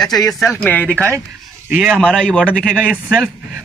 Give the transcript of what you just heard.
अच्छा, ये सेल्फ में है, ये दिखाएं, ये हमारा ये बॉर्डर दिखेगा, ये सेल्फ।